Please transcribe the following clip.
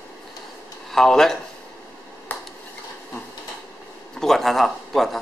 好嘞，不管它哈，不管它。